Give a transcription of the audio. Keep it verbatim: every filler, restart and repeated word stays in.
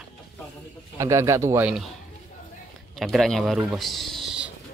Agak-agak tua ini. Cagraknya baru bos.